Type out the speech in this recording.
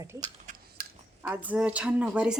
आज छान नऊवारी.